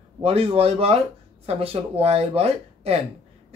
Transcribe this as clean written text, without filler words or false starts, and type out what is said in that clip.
What is y bar? Summation y by n.